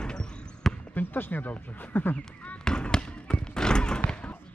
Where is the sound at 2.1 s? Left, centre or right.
Left.